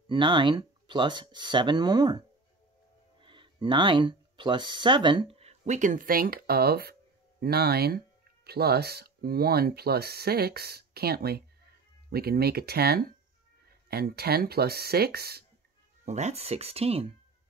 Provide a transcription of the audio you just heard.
9 plus 7 more. 9 plus 7, we can think of 9 plus 1 plus 6, can't we? We can make a 10, and 10 plus 6, well, that's 16.